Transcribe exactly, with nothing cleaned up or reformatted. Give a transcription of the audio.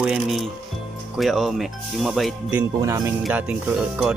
Yan ni Kuya Ome, yung mabait din po naming dating.